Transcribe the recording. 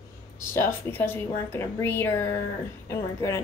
stuff because we weren't going to breed her and we're going to